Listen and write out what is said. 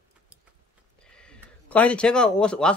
하여튼 제가 와서.